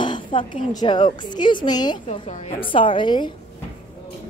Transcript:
Fucking joke. Excuse me. So sorry. I'm sorry.